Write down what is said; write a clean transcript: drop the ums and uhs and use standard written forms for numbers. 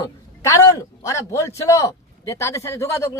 কারণ ওরা বলছিল যে তাদের সাথে যোগাযোগ।